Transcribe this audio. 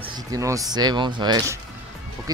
Así que no sé, vamos a ver.